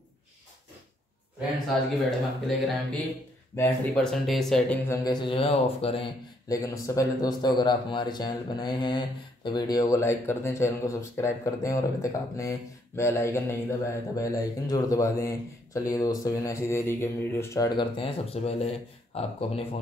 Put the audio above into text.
Friends, आज की video में आपके लेकर आए हैं कि battery percentage settings हम कैसे जो है ऑफ करें। लेकिन उससे पहले दोस्तों, अगर आप हमारे चैनल पर नए हैं तो वीडियो को लाइक कर दें, चैनल को सब्सक्राइब कर दें और अभी तक आपने बेल आइकन नहीं दबाया तो बेल आइकन जरूर दबा दें। चलिए दोस्तों, बिना किसी देरी के वीडियो स्टार्ट करते हैं। सबसे पहले आपको अपने फ़ोन।